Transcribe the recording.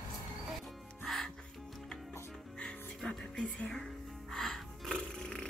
You got Pepe's hair?